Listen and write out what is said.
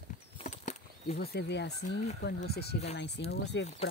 E você vê assim, e quando você chega lá em cima, você